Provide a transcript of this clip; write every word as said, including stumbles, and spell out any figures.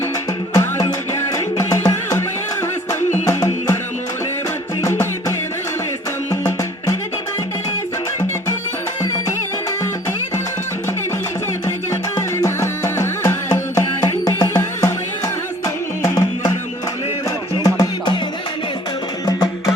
ఆరు గ్యారంటీల అభయహస్తం, వరమోలే వచ్చింది పేదల నేస్తం. ప్రగతి బాటలేసుకుంటూ తెలంగాణ నేలన పేదల ముంగిట నిలిచే ప్రజాపాలన. ఆరు గ్యారంటీల అభయహస్తం, వరమోలే వచ్చింది పేదల నేస్తం.